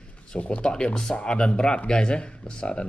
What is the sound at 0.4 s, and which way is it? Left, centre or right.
Speech, left.